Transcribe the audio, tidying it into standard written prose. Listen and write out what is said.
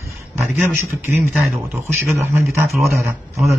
بعد كده بشوف ال crane بتاعي دوت واخش جدول الأحمال بتاعي في الوضع ده. الوضع.